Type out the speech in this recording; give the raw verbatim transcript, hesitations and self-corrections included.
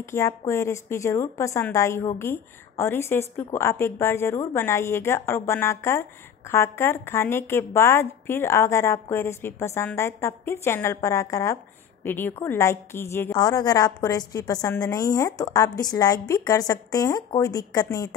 कि आपको ये रेसिपी ज़रूर पसंद आई होगी और इस रेसिपी को आप एक बार ज़रूर बनाइएगा और बनाकर खाकर खाने के बाद फिर अगर आपको ये रेसिपी पसंद आए तब फिर चैनल पर आकर आप वीडियो को लाइक कीजिएगा। और अगर आपको रेसिपी पसंद नहीं है तो आप डिसलाइक भी कर सकते हैं, कोई दिक्कत नहीं।